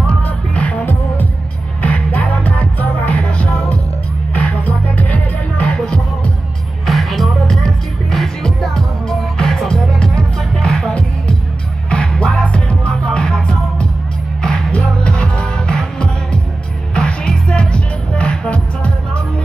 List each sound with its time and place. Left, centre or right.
0.2 s music: left
6.9 s music: centre
10.6 s music: centre
12.4 s music: left
12.9 s music: centre